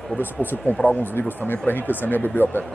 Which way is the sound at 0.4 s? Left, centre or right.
Centre.